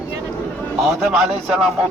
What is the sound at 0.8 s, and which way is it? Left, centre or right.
Speech, centre.